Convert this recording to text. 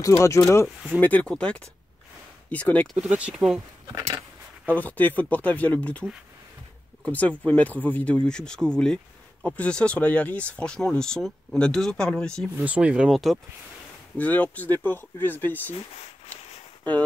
Autoradio là, vous mettez le contact, il se connecte automatiquement à votre téléphone portable via le Bluetooth. Comme ça, vous pouvez mettre vos vidéos YouTube, ce que vous voulez. En plus de ça, sur la Yaris, franchement, le son, on a deux haut-parleurs ici, le son est vraiment top. Vous avez en plus des ports USB ici.